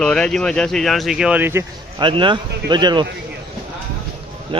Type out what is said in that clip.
હરાજીમાં જશે, જાણશી કેવા રહી છે આજના બજારમાં.